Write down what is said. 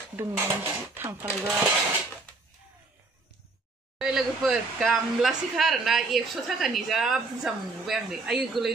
दंमोन थांफालायबाय। लोगोफोर गामलासेखा आरोना 100 थाखानि जा बुरजा मोनबोबाय आं नै। आयै गोलै।